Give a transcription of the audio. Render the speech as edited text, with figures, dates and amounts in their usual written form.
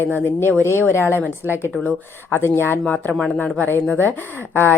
നിന്നെ ഒരേ ഒരാളെ മനസ്സിലാക്കിയിട്ടുള്ളൂ, അത് ഞാൻ മാത്രമാണെന്നാണ് പറയുന്നത്.